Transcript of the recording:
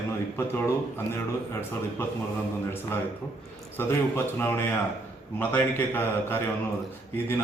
27-12-2023ರಂದು ನಡೆಸಲಾಗಿತ್ತು. ಸದರಿ ಉಪಚುನಾವಣೆಯ ಮತ ಎಣಿಕೆ ಕಾರ್ಯವನ್ನು ಈ ದಿನ.